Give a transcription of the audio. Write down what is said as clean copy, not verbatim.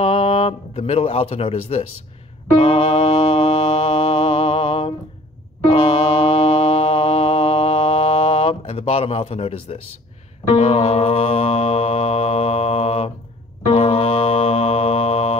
The middle alto note is this. And the bottom alto note is this.